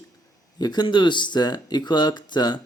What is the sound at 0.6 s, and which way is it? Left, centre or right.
Speech, left.